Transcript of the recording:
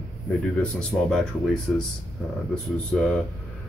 They do this in small batch releases. This was